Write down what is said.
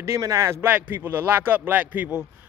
Demonize black people, to lock up black people.